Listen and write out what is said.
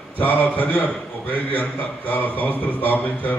చాలా చదివారు, ఒక పేజీ అంతా చాలా సంస్థలు స్థాపించారు.